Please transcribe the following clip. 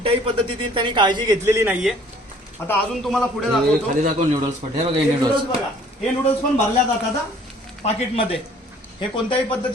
कोणत्याही पद्धतीतील त्यांनी काळजी घेतलेली नाहीये. आता अजून तुम्हाला पुढे दाखवतो. खाली दाखव नूडल्स पण. हे बघा, हे नूडल्स. हे नूडल्स बघा, हे नूडल्स पण भरल्या जातात हा पाकिटमध्ये. हे कोणत्याही पद्धती.